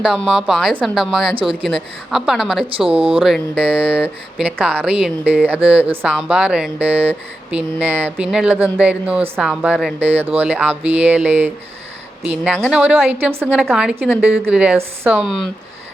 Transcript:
അമ്മ, പായസം ഉണ്ടമ്മ ഞാൻ ചോദിക്കുന്നത്. അപ്പോഴാണ് പറഞ്ഞത് ചോറുണ്ട്, പിന്നെ കറിയുണ്ട്, അത് സാമ്പാറുണ്ട്, പിന്നെ ഉള്ളത് എന്തായിരുന്നു, സാമ്പാറുണ്ട്, അതുപോലെ അവിയൽ, പിന്നെ അങ്ങനെ ഓരോ ഐറ്റംസ് ഇങ്ങനെ കാണിക്കുന്നുണ്ട്, രസം.